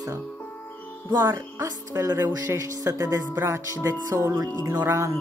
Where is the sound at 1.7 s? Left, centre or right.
Right.